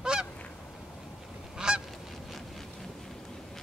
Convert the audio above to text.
(no speech)